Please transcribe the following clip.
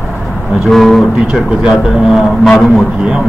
जो टीचर को ज़्यादा मालूम होती है।